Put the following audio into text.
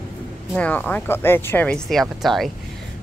Now, I got their cherries the other day.